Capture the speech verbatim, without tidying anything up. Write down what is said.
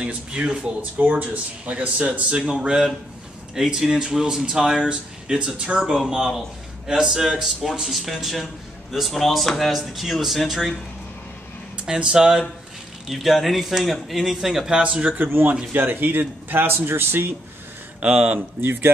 It's beautiful, it's gorgeous. Like I said, signal red, eighteen inch wheels and tires. It's a turbo model, S X sport suspension. This one also has the keyless entry. Inside, you've got anything, anything a passenger could want. You've got a heated passenger seat. Um, you've got